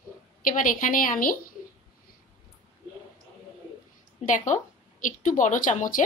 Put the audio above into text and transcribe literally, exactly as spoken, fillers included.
এবার এখানে আমি দেখো একটু বড় চামচের।